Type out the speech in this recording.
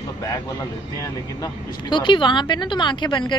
तो बैग वाला लेते हैं, लेकिन ना पिछली क्योंकि वहां पे ना तुम आंखें बंद।